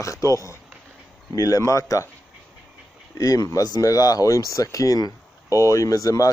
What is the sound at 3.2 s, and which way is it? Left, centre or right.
Speech, left.